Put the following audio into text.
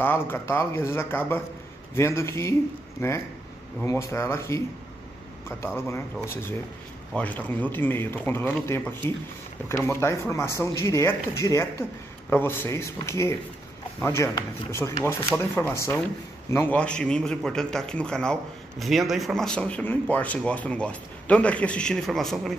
Catálogo, e às vezes acaba vendo que, né? Eu vou mostrar ela aqui, o catálogo, né? Pra vocês verem. Ó, já tá com 1 minuto e meio, eu tô controlando o tempo aqui. Eu quero dar informação direta, direta pra vocês, porque não adianta, né? Tem pessoa que gosta só da informação, não gosta de mim, mas o importante é estar aqui no canal vendo a informação. Isso não importa se gosta ou não gosta. Estando aqui assistindo a informação, pra mim.